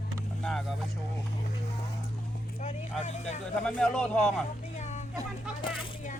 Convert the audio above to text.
ข้างหน้าก็เอาไปโชว์ เอาดีใจด้วยทำไมไม่เอาโล่ทองอ่ะ